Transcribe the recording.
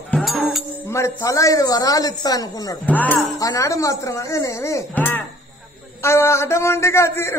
మరి తల 5 వరాలు ఇస్తా అనుకున్నాడు. ఆనాడు మాత్రం నేమి అటువంటిగా తీరు.